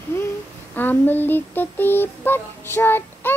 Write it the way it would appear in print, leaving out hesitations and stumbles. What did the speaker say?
I'm a little teapot, short.